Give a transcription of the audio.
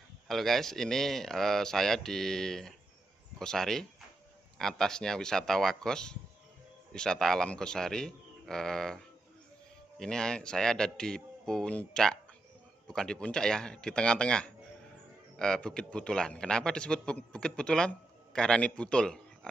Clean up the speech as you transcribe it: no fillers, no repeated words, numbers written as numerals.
Halo guys, ini saya di Gosari, atasnya wisata Wagos, wisata alam Gosari. Ini saya ada di puncak, bukan di puncak ya, di tengah-tengah Bukit Butulan. Kenapa disebut Bukit Butulan? Karena ini butul.